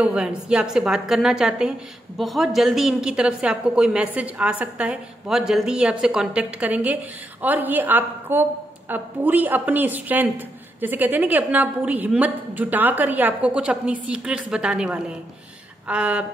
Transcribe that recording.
Of wands, ये आपसे बात करना चाहते हैं। बहुत जल्दी इनकी तरफ से आपको कोई मैसेज आ सकता है, बहुत जल्दी ये आपसे कांटेक्ट करेंगे और ये आपको पूरी अपनी स्ट्रेंथ, जैसे कहते हैं ना कि अपना पूरी हिम्मत जुटा कर ये आपको कुछ अपनी सीक्रेट्स बताने वाले हैं।